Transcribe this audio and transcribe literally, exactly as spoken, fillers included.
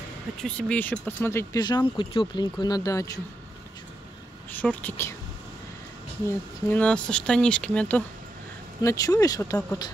Хочу себе еще посмотреть пижамку тепленькую на дачу. Шортики. Нет, не надо со штанишками, а то ночуешь вот так вот.